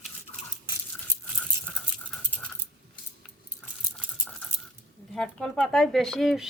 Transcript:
ঘাটকল পাতায় বেশি।